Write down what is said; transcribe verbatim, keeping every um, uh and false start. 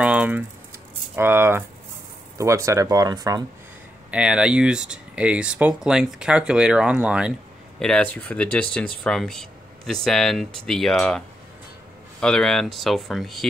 From uh, the website I bought them from, and I used a spoke length calculator online. It asks you for the distance from this end to the uh, other end, so from here.